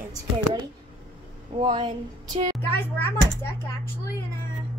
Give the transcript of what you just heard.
Okay, ready? 1, 2. Guys, we're at my deck actually, and